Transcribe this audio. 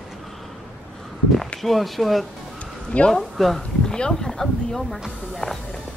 شو هاد؟ اليوم حنقضي يوم مع هالسيارة.